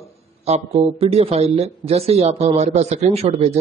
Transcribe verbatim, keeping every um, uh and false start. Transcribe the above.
आपको P D F file जैसे ही आप हमारे पास स्क्रीनशॉट भेजें।